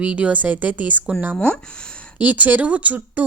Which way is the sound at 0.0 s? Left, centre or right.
Right.